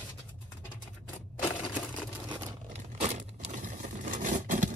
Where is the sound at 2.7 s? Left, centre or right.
Right.